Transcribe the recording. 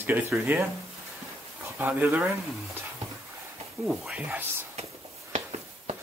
Go through here, pop out the other end. Oh, yes.